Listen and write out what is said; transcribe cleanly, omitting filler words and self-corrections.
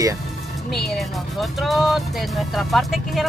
Mire, nosotros de nuestra parte quisiéramos.